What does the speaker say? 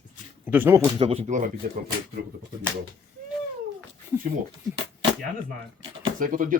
Ти ж не мог 88 кілограм підняти там трьох ти посадив брав. Чому? Я не знаю. Це як ото дід.